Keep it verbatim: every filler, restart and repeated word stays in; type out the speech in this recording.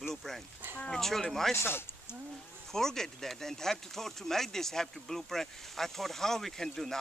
Blueprint. Actually, myself forget that and have to thought to make this have to blueprint. I thought how we can do now.